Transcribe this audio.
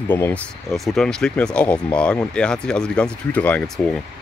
Bonbons futter, dann schlägt mir das auch auf den Magen. Und er hat sich also die ganze Tüte reingezogen.